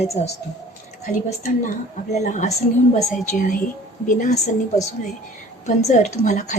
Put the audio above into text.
असतो. खाली बसताना आपल्याला आसन घेऊन बसायचे आहे, बिना आसनने बसू नये. पण जर तुम्हाला खाली